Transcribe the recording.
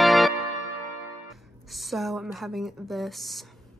So I'm having this.